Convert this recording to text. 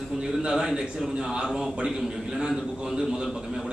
கொஞ்சம் இருந்தால் தான் இந்த எக்ஸல் கொஞ்சம் ஆர்வமாக படிக்க முடியும். இல்லைன்னா இந்த புக்கை வந்து முதல் பக்கமே கூட.